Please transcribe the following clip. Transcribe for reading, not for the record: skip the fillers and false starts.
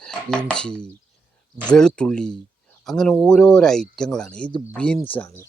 ഇഞ്ചി, വെളുത്തുള്ളി, അങ്ങനെ ഓരോരോ ഐറ്റങ്ങളാണ്. ഇത് ബീൻസാണ്.